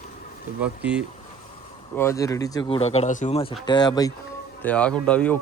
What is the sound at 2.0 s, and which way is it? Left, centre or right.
A man's voice, centre.